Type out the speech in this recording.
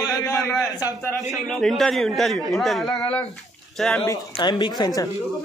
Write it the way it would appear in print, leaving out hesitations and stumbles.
सब तरफ से लोग। Interview, interview, interview. अलग अलग। Sir, I am big fan, sir.